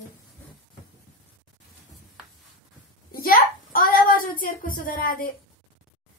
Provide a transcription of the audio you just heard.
Jep, ona može u cirkusu da radi.